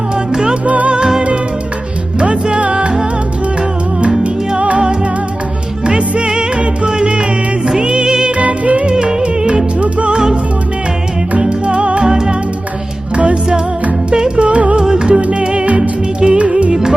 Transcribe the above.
دوباره بازم تو رو میارن، مثل گل زینتی تو گلخونه میکارن، بازم به گلدونت می‌گی.